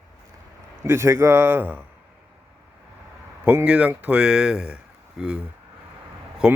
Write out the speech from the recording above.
근데 제가 번개장터에 그